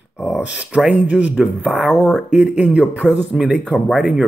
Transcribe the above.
Strangers devour it in your presence. I mean, they come right in your